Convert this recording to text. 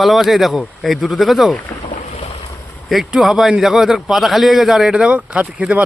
ভালোবাসে। এই দেখো, এই দুটো দেখেছো, একটু হাঁপায়নি। দেখো এদের পাতা খালি হয়ে গেছে, আর এটা দেখো খেতে পাচ্ছে।